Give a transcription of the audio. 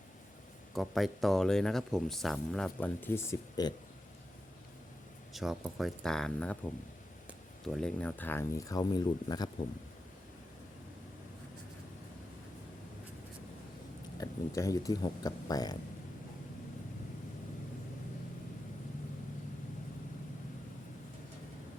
ก็ไปต่อเลยนะครับผมสำหรับวันที่ 11 ชอบก็ค่อยตามนะครับผม ตัวเลขแนวทางมีเข้ามีหลุดนะครับผม แอดมินจะให้อยู่ที่ 6 กับ 8